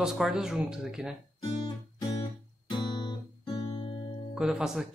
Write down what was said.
As cordas juntas aqui, né? Quando eu faço aqui,